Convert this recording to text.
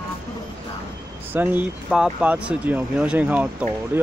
3188次基隆屏东线看到斗六。